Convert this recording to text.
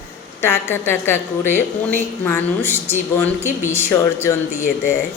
টাকা টাকা করে অনেক মানুষ জীবনকে বিসর্জন দিয়ে দেয়।